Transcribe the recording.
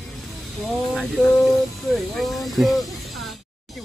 One, two, three, one, two.